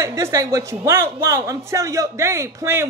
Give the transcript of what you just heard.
This ain't what you want. I'm telling you, they ain't playing.